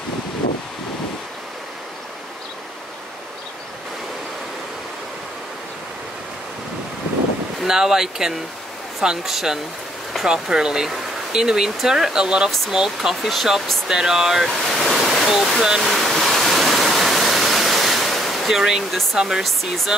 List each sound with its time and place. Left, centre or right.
7.6 s speech: centre
12.4 s speech: centre
12.7 s speech: centre
13.1 s speech: centre
13.8 s speech: centre
14.5 s waterfall: centre
18.5 s speech: centre
19.4 s speech: centre